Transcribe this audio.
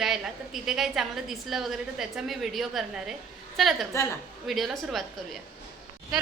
फिरायला, तर तिथे काही चांगलं दिसलं वगैरे तर त्याचा मी व्हिडिओ करणार आहे. चला तर मग चला. व्हिडिओला सुरुवात करूया. तर.